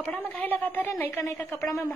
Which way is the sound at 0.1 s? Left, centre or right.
Left.